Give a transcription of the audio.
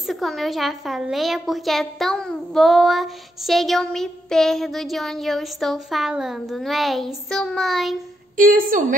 Isso, como eu já falei, é porque é tão boa, chega eu me perdo de onde eu estou falando, não é isso, mãe? Isso.